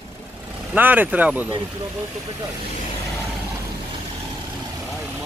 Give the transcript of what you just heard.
N-are treabă, domnule.